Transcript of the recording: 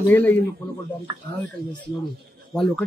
వేల ఇల్లు కూలగొట్టడానికి ప్రణాళికలు చేస్తున్నారు. వాళ్ళు.